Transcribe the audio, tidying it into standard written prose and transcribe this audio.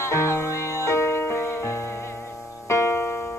Highway of regret.